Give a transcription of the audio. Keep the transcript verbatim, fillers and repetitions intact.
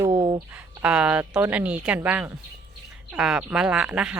ดู ต้นอันนี้กันบ้าง มะละนะคะ